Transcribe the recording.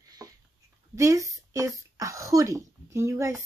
This is a hoodie. Can you guys